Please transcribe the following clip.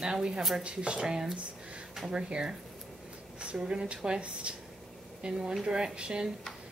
Now we have our two strands over here. So we're going to twist in one direction.